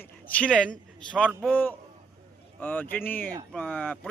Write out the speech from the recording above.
ছিলেন যিনি।